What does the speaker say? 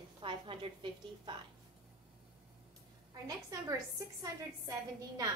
555. Our next number is 679.